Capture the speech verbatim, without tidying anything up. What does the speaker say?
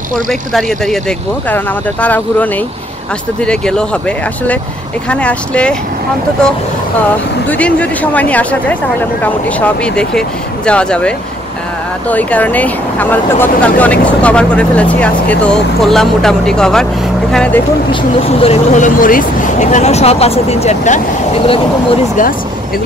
করবে, একটু দাঁড়িয়ে দাঁড়িয়ে দেখবো, কারণ আমাদের তাড়াহুড়ো নেই, আস্তে ধীরে গেলেও হবে। আসলে এখানে আসলে অন্তত দুই দিন যদি সময় নিয়ে আসা যায় তাহলে মোটামুটি সবই দেখে যাওয়া যাবে। তো এই কারণেই আমাদের তো গতকালকে অনেক কিছু কভার করে ফেলেছি, আজকে তো করলাম মোটামুটি কভার। এখানে দেখুন কি সুন্দর সুন্দর, এগুলো হলো মরিচ, এখানেও সব আছে তিন চারটা, এগুলো কিন্তু মরিচ গাছ, এগুলো।